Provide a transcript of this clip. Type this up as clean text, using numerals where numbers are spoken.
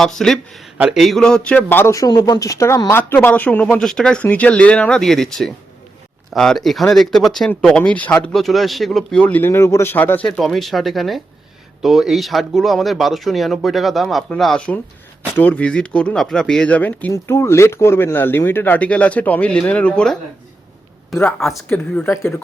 Half sleeve. আর এইগুলো হচ্ছে 1249 টাকা, মাত্র 1249 টাকায় নিচের লিলেন আমরা দিয়ে দিচ্ছি। আর এখানে দেখতে পাচ্ছেন টমির শার্টগুলো চলে আসছে, এগুলো পিওর লিলেনের উপরে শার্ট আছে, টমির শার্ট এখানে। তো এই শার্টগুলো আমাদের 1299 টাকা দাম। আপনারা আসুন, স্টোর ভিজিট করুন, আপনারা পেয়ে যাবেন, কিন্তু লেট করবেন না, লিমিটেড আর্টিকেল আছে টমির লিলেনের উপরে। বন্ধুরা, আজকের ভিডিওটা কীরকম?